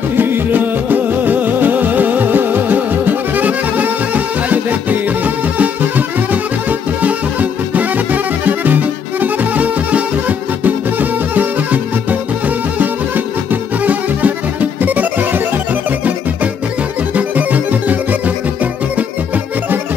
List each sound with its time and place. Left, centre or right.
0.2 s music: right
17.1 s music: right